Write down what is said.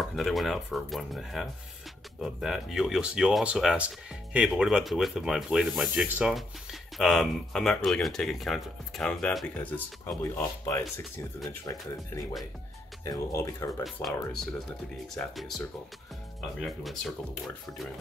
Another one out for 1.5 above that. You'll also ask, hey, but what about the width of my blade of my jigsaw? I'm not really going to take account of that because it's probably off by a 16th of an inch when I cut it anyway, and it will all be covered by flowers, so it doesn't have to be exactly a circle. You're not going to want to circle the wart for doing